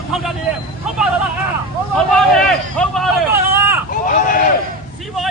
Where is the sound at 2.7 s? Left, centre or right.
Centre.